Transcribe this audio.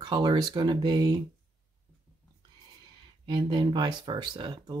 Color is going to be, and then vice versa. The